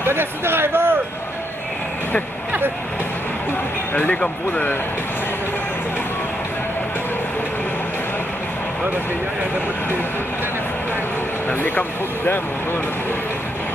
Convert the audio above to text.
Connais driver! Elle l'est comme trop de. Ouais, parce que hier, il n'y avait pas de Elle l'est comme trop dedans, mon gars, là.